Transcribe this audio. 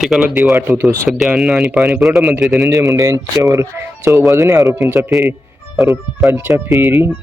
प्रत्येकाला देव आठवतो. सध्या अन्न आणि पाणीपुरवठा मंत्री धनंजय मुंडे यांच्यावर चहूबाजूने आरोपांच्या फैरी.